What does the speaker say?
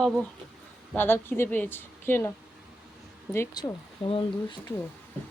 খাবো, দাদার খিদে পেয়েছে, খেয়ে নাও। দেখছো কেমন দুষ্টু।